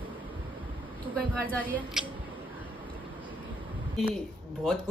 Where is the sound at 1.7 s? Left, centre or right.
Centre.